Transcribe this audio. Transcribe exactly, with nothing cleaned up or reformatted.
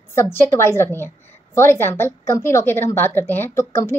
Subject wise रखनी है। For example company law की अगर हम बात करते हैं तो कंपनी।